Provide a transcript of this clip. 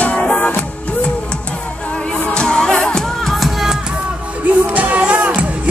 You better come now. You better.